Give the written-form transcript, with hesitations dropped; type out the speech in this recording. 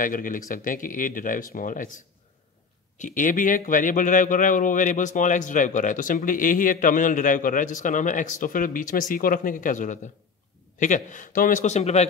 करके लिख सकते हैं कि ए derive small x, कि ए भी एक वेरिएबल डिराइव कर रहा है और वो variable small x derive कर रहा है, तो सिंपली ए ही एक टर्मिनल डिराइव कर रहा है जिसका नाम है एक्स, तो फिर बीच में सी को रखने की क्या जरूरत है, ठीक है। तो हम इसको सिंप्लीफाई।